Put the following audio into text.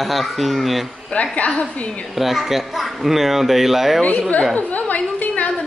Rafinha. Pra cá, Rafinha. Pra cá. Não, daí lá é outro lugar. Vamos, vamos, aí não tem nada.